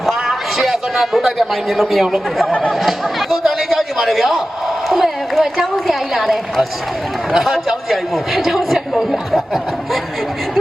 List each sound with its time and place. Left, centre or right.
0.0 s a man's voice: centre